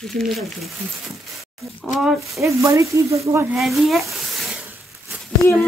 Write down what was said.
और एक बड़ी चीज़ जो बहुत हैवी है, ये।